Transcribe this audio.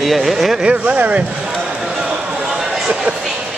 Yeah, here's Larry.